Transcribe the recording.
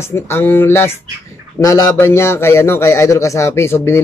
Ang last na laban niya kay Idol Kasapi. So